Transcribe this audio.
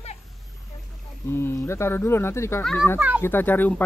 Udah taruh dulu, nanti kita cari umpan.